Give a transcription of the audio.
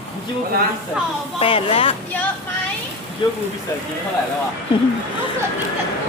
มึงคิดว่ากูพี่เสือ แปดแล้ว เยอะไหม คิดว่ากูพี่เสือกินเท่าไหร่แล้วอ่ะ ลูกเสือกินจาก